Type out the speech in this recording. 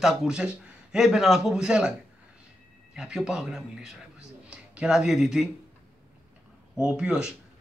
7 κούρσες, έμπαιναν από όπου θέλανε. Για ποιο ΠΑΟΚ να μιλήσω, ρε; Και ένα διαιτητή, ο οποίος